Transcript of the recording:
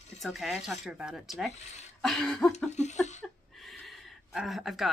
It's okay, I talked to her about it today. I've got